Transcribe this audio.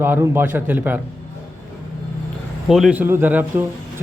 అరుణ్ బాషా తెలిపారు. పోలీసులు దర్యాప్తు.